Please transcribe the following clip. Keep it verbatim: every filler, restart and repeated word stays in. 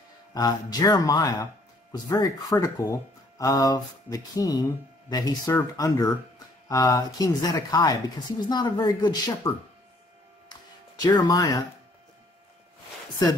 Uh, Jeremiah was very critical of the king that he served under, uh, King Zedekiah, because he was not a very good shepherd. Jeremiah said